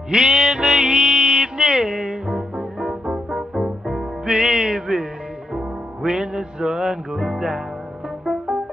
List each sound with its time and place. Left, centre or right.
0.1 s music: right
3.3 s music: centre
4.3 s music: right
6.0 s music: right